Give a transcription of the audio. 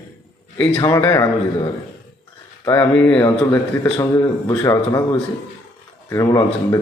এই ঝামেলাটা এড়ানো যেতে পারে। তাই আমি অঞ্চল নেতৃত্বের সঙ্গে বসে আলোচনা করেছি, তৃণমূল অঞ্চল।